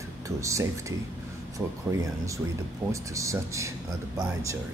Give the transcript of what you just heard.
to safety for Koreans with post such advisory.